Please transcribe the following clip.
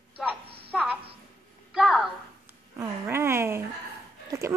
Get set, go. All right. Look at